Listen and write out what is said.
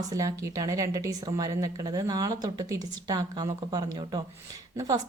ക്ലാസ്സിലാക്കിയിട്ടാണ് രണ്ട് ടീച്ചർമാരും നിൽക്കുന്നത്. നാളെ തൊട്ട് തിരിച്ചിട്ടാക്കാന്നൊക്കെ പറഞ്ഞു കേട്ടോ. ഇന്ന് ഫസ്റ്റ്.